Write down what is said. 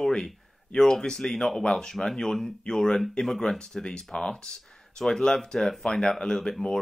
You're obviously not a Welshman, you're an immigrant to these parts. So I'd love to find out a little bit more.